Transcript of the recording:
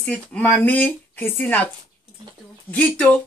Mami Christina Guito.